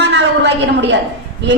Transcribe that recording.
நாள உருவாக்கிட முடியாது.